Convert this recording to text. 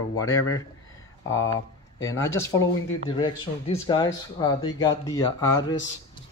Whatever. And I just following the direction. These guys, they got the address.